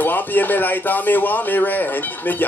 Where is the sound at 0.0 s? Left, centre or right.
Left.